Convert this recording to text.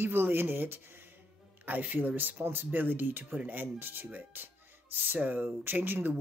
Evil in it, I feel a responsibility to put an end to it. So, changing the